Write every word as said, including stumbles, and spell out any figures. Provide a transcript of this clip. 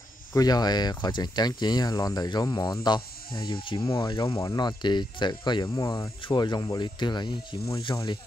Cô giờ khỏi chẳng chẳng chỉ lòn đời rau món đâu, dù chỉ mua rau món nó thì sẽ có những mua chua rong bộ lý tư là những chỉ mua rau đi.